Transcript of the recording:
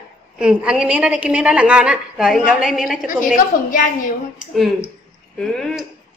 Ừ, ăn cái miếng đó đi, cái miếng đó là ngon á. Rồi em gấu lấy miếng đó cho cô đi. Nó chỉ có phần da nhiều thôi. Ừ. Ừ.